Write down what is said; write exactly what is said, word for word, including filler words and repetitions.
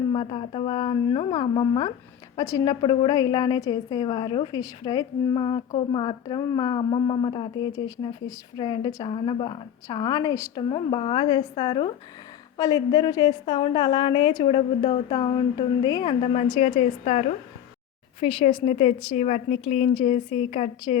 మా తాత వాళ్ళు, మా అమ్మమ్మ మా చిన్నప్పుడు కూడా ఇలానే చేసేవారు ఫిష్ ఫ్రై. మాకు మాత్రం మా అమ్మమ్మ, మా తాతయ్య చేసిన ఫిష్ ఫ్రై అంటే చాలా బాగా చాలా ఇష్టము. బాగా చేస్తారు వాళ్ళిద్దరూ. చేస్తూ ఉంటే అలానే చూడబుద్ధి అవుతూ ఉంటుంది, అంత మంచిగా చేస్తారు. ఫిషెస్ని తెచ్చి వాటిని క్లీన్ చేసి కట్ చేసి.